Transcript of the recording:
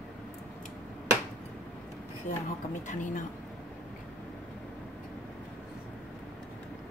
ເຄື່ອງເຮົາກໍມີເທົ່ານີ້ເນາະ.